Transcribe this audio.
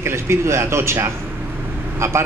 Que el espíritu de Atocha, aparte